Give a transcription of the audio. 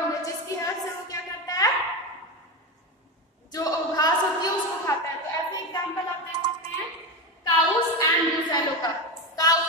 होंगे, जिसकी हेल्प से वो क्या करता है, जो घास होती है उसको खाता है। तो ऐसे एग्जाम्पल आप देख सकते हैं cows and buffalo का। काउ।